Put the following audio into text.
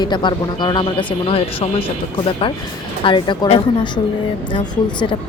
এটা পারবো না, কারণ আমার কাছে মনে হয় এটা সময় সাপেক্ষ ব্যাপার। আর এটা করা এখন আসলে full set up.